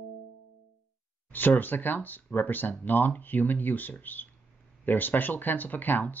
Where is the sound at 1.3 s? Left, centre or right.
Left.